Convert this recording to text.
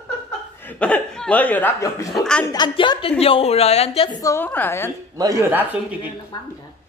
Mới vừa đáp dù xuống. Anh chết trên dù rồi, anh chết xuống rồi anh. Mới vừa đáp xuống chưa kịp. Nước mắm.